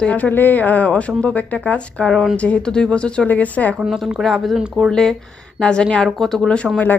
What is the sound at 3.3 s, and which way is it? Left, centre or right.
Speech, left.